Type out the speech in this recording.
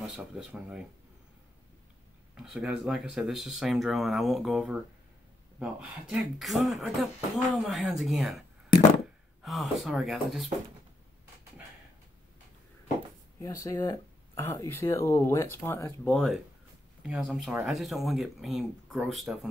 Myself with this one, really. So guys, like I said, this is the same drawing. I won't go over about. Dadgummit, I got blood on my hands again. Oh, sorry guys. I just. You guys see that? You see that little wet spot? That's blood. You guys, I'm sorry. I just don't want to get any gross stuff on.